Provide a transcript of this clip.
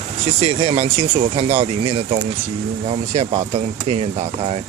其实也可以蛮清楚的看到里面的东西。然后我们现在把灯电源打开。